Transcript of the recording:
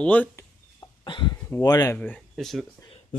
Whatever. It's